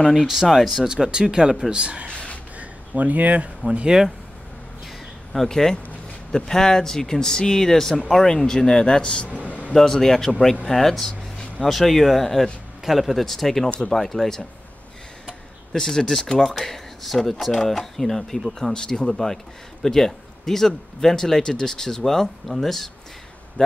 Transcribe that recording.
On each side, so it's got two calipers, one here, one here. Okay, the pads, you can see there's some orange in there. Those are the actual brake pads. I'll show you a caliper that's taken off the bike later. This is a disc lock so that you know, people can't steal the bike. But yeah, these are ventilated discs as well on this.